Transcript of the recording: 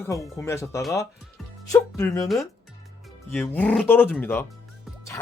하고 구매하셨다가 슉 들면은 이게 우르르 떨어집니다.